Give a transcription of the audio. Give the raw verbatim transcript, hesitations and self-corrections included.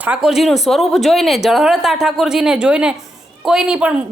ઠાકોરજીનું સ્વરૂપ જોઈને, ઝળહળતા ઠાકોરજીને જોઈને કોઈની પણ.